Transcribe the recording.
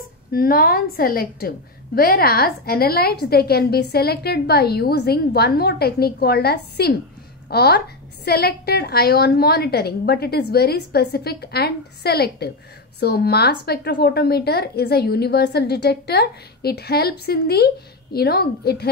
Non-selective. Whereas analytes, they can be selected by using one more technique called as SIM or selected ion monitoring, but it is very specific and selective. So mass spectrophotometer is a universal detector. It helps in the, you know, it